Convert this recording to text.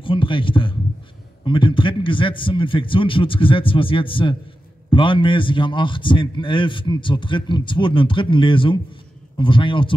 Grundrechte. Und mit dem dritten Gesetz zum Infektionsschutzgesetz, was jetzt planmäßig am 18.11. zur dritten, zweiten und dritten Lesung und wahrscheinlich auch zur